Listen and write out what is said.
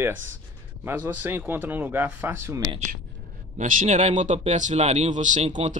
Peças, mas você encontra um lugar facilmente. Na Shineray Motopeças Vilarinho você encontra